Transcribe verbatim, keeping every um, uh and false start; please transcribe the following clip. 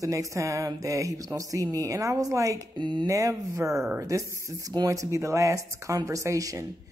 The next time that he was gonna see me. And I was like, never. This is going to be the last conversation.